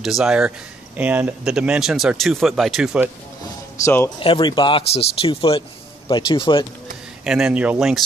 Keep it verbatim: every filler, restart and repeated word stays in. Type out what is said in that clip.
Desire. And the dimensions are two foot by two foot. So every box is two foot by two foot, and then your lengths.